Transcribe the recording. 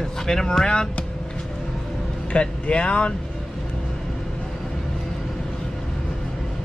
Spin them around, cut down.